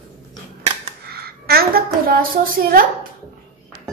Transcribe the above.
And the curacao syrup.